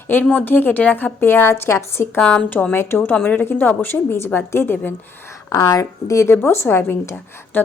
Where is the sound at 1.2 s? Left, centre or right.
Left.